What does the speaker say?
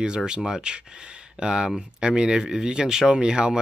Users much. I mean, if you can show me how much.